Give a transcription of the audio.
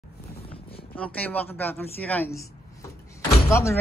Okay, welcome back. Let me see you guys. About the.